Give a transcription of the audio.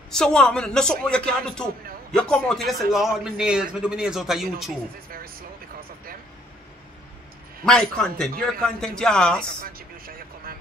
So what, man, no something you can do too. You come out and you say, Lord, my nails, me do my nails out of YouTube. It's very slow because of them. My content, your content, your ass.